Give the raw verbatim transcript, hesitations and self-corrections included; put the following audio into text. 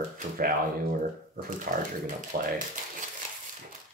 for value or, or for cards you're gonna play.